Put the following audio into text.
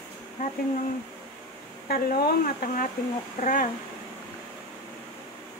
Ating talong at ang ating okra.